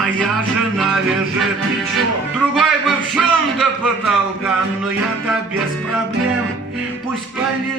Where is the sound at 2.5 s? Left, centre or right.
Centre.